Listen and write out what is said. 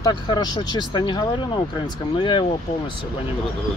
Так хорошо чисто не говорю на украинском, но я его полностью понимаю.